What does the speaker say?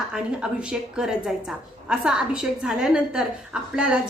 आणि अभिषेक करत जायचा. असा अभिषेक झाल्यानंतर आपल्याला